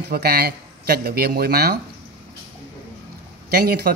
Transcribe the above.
ធ្វើការចុចលើវាមួយមកអញ្ចឹងយើងធ្វើ។